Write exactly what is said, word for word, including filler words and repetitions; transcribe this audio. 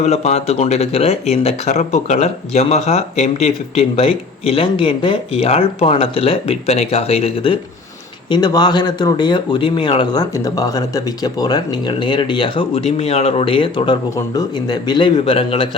பார்த்து கொண்டிருக்கிற இந்த கருப்பு colour Yamaha M T fifteen bike இலங்கையின் யாழ்ப்பாணத்தில் விற்பனைக்காக இருக்குது. இந்த வாகனத்தினுடைய உரிமையாளர் தான் இந்த வாகனத்தை விற்க போகிறார். நீங்கள் நேரடியாக உரிமையாளருடைய தொடர்பு கொண்டு இந்த விலை விவரங்களை.